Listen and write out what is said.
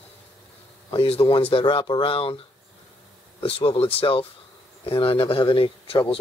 I use the ones that wrap around the swivel itself, and I never have any troubles.